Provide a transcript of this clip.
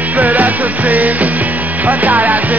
Flytter til C og tager deres.